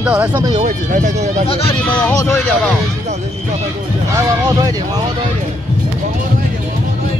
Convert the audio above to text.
来上面有位置，来拜托一下大哥。大哥，你们往后退一点吧。人行道，人行道，拜托一下。来，往后退一点，往后退一点，往后退一点，往后退一点。